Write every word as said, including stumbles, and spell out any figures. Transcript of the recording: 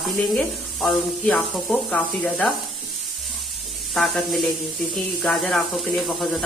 भी लेंगे और उनकी आंखों को काफी ज्यादा ताकत मिलेगी, क्योंकि गाजर आंखों के लिए बहुत ज्यादा।